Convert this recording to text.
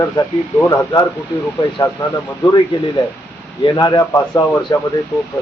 साठी 2000 कोटी रुपये शासनानं मंजुरी केलेली आहे. येणाऱ्या 5-6 वर्षामध्ये तो.